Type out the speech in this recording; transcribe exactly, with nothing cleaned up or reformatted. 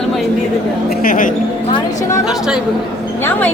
Mind ചെയ്തില്ല. കഷ്ടമായി പോയി. ഞാൻ.